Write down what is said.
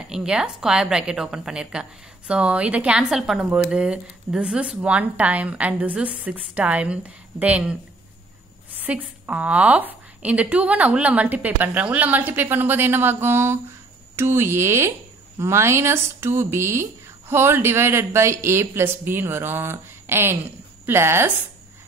இங்கே square bracket open பண்ணியிருக்கேன். So இதை கேன்சல் பண்ணும்போது this is one time and this is six time. Then six of இந்த டூவை நான் உள்ள மல்டிப்ளை பண்ணுறேன். உள்ள மல்டிப்ளை பண்ணும்போது என்னவாகும்? 2a minus 2b whole divided by a plus பின்னு வரும். And plus.